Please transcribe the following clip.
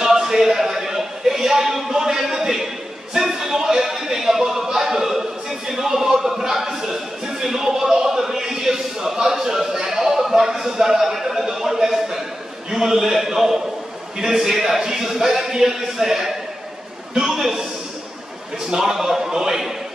Not say that, like, hey, yeah, you've known everything. Since you know everything about the Bible, since you know about the practices, since you know about all the religious cultures and all the practices that are written in the Old Testament, you will live. No, he didn't say that. Jesus very clearly said, do this. It's not about knowing.